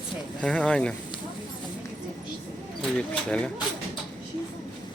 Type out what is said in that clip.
Hı hı, aynen. 170 TL.